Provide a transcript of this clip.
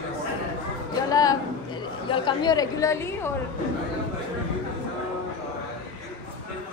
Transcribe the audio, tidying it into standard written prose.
Y'all come here regularly or?